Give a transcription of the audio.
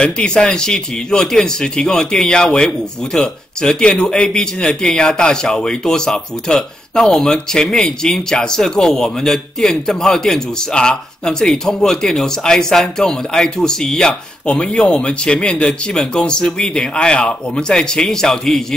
第37题，若电池提供的电压为5伏特，则电路 AB 之间的电压大小为多少伏特？那我们前面已经假设过，我们的电灯泡的电阻是 R，那么这里通过的电流是 I3，跟我们的 I2 是一样。我们用我们前面的基本公式 V 等于 IR，我们在前一小题已经。